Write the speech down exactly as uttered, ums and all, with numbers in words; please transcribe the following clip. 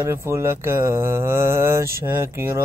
لك شاكرا.